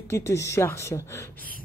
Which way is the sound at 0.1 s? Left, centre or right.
Centre.